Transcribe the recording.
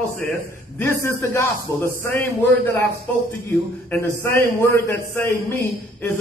Says, this is the gospel. The same word that I spoke to you and the same word that saved me is